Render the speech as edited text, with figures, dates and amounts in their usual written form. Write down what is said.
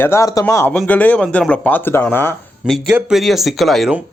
யதார்த்தமாக அவங்களே வந்து நம்மளை பார்த்துட்டாங்கன்னா மிகப்பெரிய சிக்கலாயிரும்.